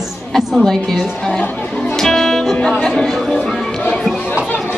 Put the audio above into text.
I still like it. It's fine.